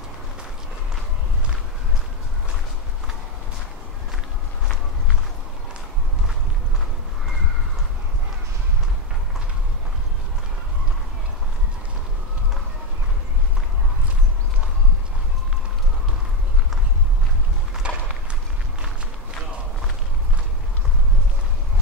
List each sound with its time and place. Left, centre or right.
17.8 s run: right